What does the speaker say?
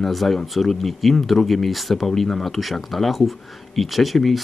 Zając Rudniki, drugie miejsce Paulina Matusiak Dalachów i trzecie miejsce